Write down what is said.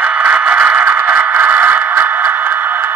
(no speech)